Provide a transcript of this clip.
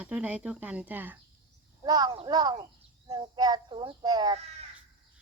ตัวใดตัวกันจ้า ล่อง 1808